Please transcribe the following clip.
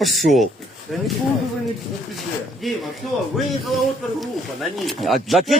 Пошел. Та нікуди ви не підете. Діма, все, виїхала опергрупа на ніч. А ответь.